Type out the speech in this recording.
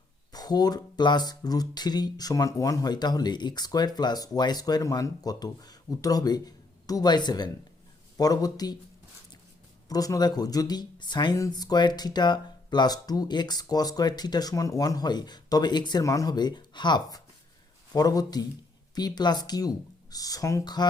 4 plus root 3 সমান 1 হয়, তাহলে x square plus y square মান কত? উত্তর হবে 2/7। পরবর্তী প্রশ্ন দেখো, যদি sine square theta plus two x cos square theta সমান 1 হয়, তবে এক্সের মান হবে হাফ। পরবর্তী, P plus Q সংখ্যা।